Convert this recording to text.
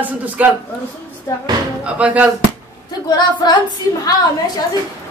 Sundus, kaal. Abaa, kaal. Tag waraa, Faransi maxaa meesha adig?